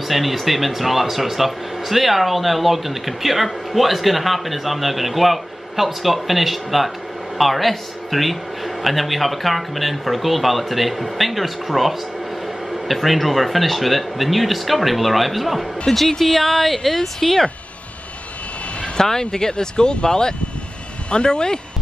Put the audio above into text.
Sending you statements and all that sort of stuff. So they are all now logged in the computer. What is going to happen is I'm now going to go out, help Scott finish that RS3, and then we have a car coming in for a gold valet today. And fingers crossed, if Range Rover are finished with it, the new Discovery will arrive as well. The GTI is here. Time to get this gold valet underway.